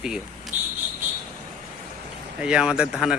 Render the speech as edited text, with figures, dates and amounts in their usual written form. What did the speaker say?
প্রিয়। এই যে আমাদের ধানের।